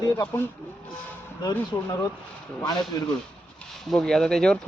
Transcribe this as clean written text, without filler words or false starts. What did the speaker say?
एक आपण दरी सोडणार आहोत पाण्यात विरघळून. बघूया आता त्याच्यावर.